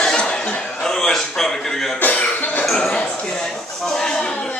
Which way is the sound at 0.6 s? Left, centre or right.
Centre.